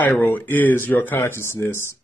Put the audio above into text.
Spiral is your consciousness.